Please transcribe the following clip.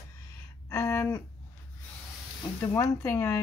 And the one thing I